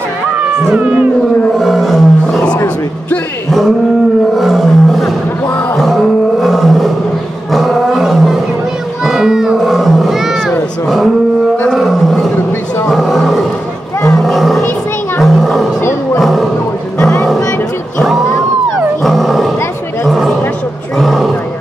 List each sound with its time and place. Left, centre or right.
1.6 s roar: centre
4.4 s roar: centre
9.0 s roaring cats: centre
11.7 s roar: centre
15.1 s roaring cats: centre
17.0 s music: left
19.0 s roaring cats: centre
20.1 s a sound: centre
21.0 s vehicle: centre